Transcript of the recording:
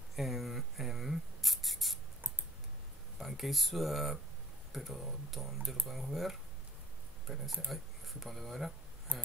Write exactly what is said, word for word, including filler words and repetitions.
En, en PancakeSwap, pero ¿dónde lo podemos ver? Espérense, ay, me fui para donde no era.